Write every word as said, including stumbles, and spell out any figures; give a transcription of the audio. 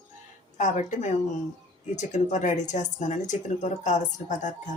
కాబట్టి మేము ఈ చికెన్ కూర రెడీ చేస్తున్నానండి. చికెన్ కూర కావాల్సిన పదార్థాలు.